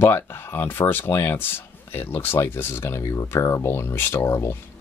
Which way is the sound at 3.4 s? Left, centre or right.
Left.